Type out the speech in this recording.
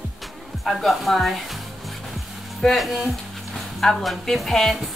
I've got my Burton Avalon bib pants.